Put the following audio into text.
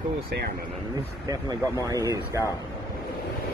Cool sounding, and this definitely got my ears going.